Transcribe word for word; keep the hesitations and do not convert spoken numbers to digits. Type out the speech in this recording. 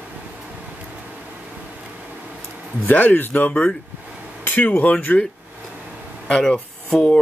That is numbered two hundred out of four.